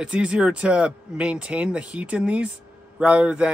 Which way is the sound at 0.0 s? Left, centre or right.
Centre.